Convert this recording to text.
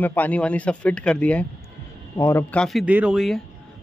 मैं पानी वानी सब फिट कर दिया है और अब काफ़ी देर हो गई है।